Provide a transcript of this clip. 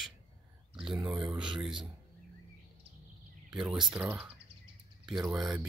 Длиною в жизнь. Первый страх, первая обида.